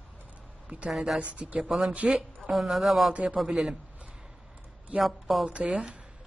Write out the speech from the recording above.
Bir tane daha stick yapalım ki onunla da balta yapabilelim. Yap baltayı.